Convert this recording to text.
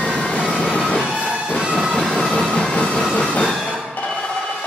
(no speech)